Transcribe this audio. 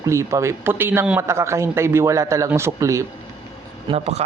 Pa, be. Puti ng mata kakahintay, be, wala talagang sukli. Napaka